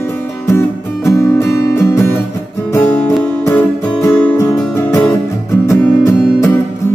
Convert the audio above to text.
(no speech)